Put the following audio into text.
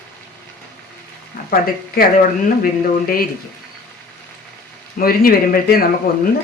പതുക്കെ അതോടൊന്ന് വെന്തുകൊണ്ടേയിരിക്കും. മൊരിഞ്ഞ് വരുമ്പോഴത്തേ നമുക്കൊന്ന്